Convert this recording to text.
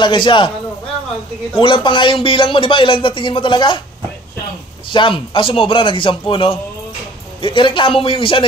Talaga siya. Ano, kaya nga, tikita. Kulang pa nga yung bilang mo, di ba? Ilan na tingin mo talaga? Siyam. Siyam. Ah, sumobra, naging 10, no? Oo, 10. Ireklamo mo yung isa na.